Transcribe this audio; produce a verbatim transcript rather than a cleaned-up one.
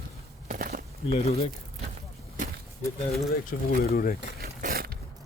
Ile rurek? Jeden rurek czy w ogóle rurek?